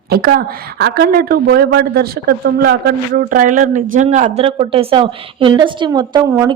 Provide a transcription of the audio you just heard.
ఇక అఖండ 2 బోయపాటి దర్శకత్వంలో అఖండ 2 ట్రైలర్ నిజంగా అద్దర కొట్టేశావు. ఇండస్ట్రీ మొత్తం.